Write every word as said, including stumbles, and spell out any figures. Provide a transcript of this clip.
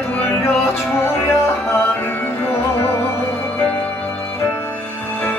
돌려줘야 하는 것.